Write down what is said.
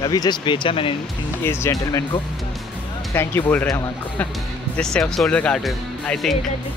अभी जस्ट बेचा मैंने इस जेंटलमैन को, thank you बोल रहे हैं हम आपको। Just sold the car to him, I think.